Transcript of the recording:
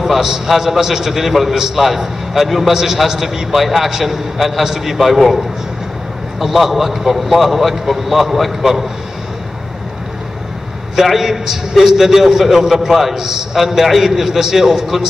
Of us has a message to deliver in this life, and your message has to be by action and has to be by word. Allahu Akbar, Allahu Akbar, Allahu Akbar. The Eid is the day of the prize, and the Eid is the day of